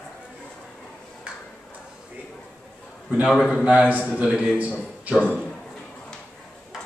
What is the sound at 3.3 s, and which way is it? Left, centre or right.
Speech, centre.